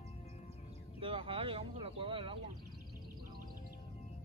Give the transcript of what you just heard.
De bajada llegamos a la cueva del agua.